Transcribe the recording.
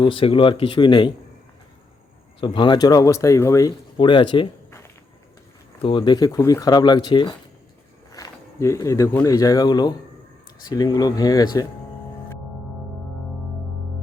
সেগুলো আর কিছুই নেই, সব ভাঙাচোরা অবস্থায় এইভাবেই পড়ে আছে। তো দেখে খুবই খারাপ লাগছে যে এই দেখুন এই জায়গাগুলো সিলিংগুলো ভেঙে গেছে।